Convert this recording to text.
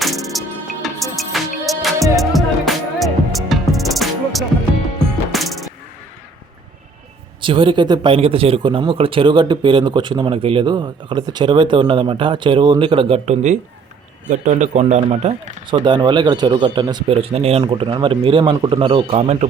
చివరికైతే పైనకైతే చేరుకున్నాము. ఇక్కడ చెరువు గట్టు పేరు ఎందుకు వచ్చిందో మనకు తెలియదు. అక్కడైతే చెరువు అయితే ఉన్నదన్నమాట. ఆ చెరువు ఉంది, ఇక్కడ గట్టు ఉంది. గట్టు అంటే కొండ అనమాట. సో దానివల్ల ఇక్కడ చెరువు గట్టు అనేసి పేరు వచ్చిందని నేను అనుకుంటున్నాను. మరి మీరేమనుకుంటున్నారో కామెంట్.